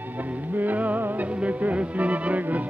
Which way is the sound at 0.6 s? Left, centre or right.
Right.